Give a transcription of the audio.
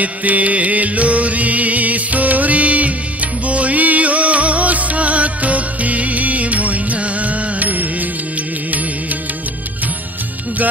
তে lorry sorry বইও সাতকি ময়না রে।